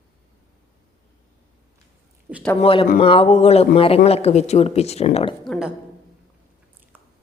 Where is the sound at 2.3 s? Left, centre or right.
Centre.